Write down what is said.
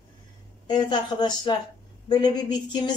Evet arkadaşlar, böyle bir bitkimiz.